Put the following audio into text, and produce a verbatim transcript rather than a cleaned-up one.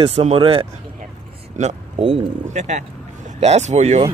Some of that. No. Oh, that's for you.